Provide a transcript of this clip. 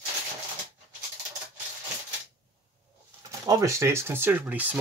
Obviously it's considerably smaller.